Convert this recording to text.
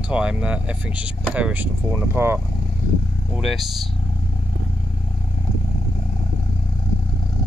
Time that everything's just perished and fallen apart. All this.